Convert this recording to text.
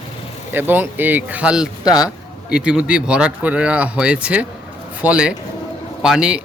এবং এই খালটা ইতিমধ্যেই ভরাট করা হয়েছে, ফলে পানি।